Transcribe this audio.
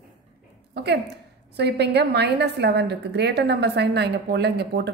Okay, so இப்போ இங்கே -11 இருக்குது. Greater number sign நான் இங்கே போடல, இங்கே போட்டு.